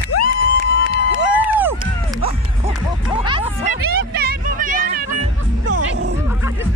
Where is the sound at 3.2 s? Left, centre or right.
Centre; by 6.1 s right.